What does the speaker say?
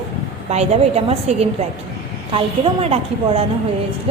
By the way, এটা আমার second রাখি। কালকেরও আমার রাখি পরানো হয়েছিল।